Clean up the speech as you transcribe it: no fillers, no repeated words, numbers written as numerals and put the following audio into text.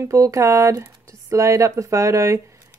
Pull card, just laid up the photo.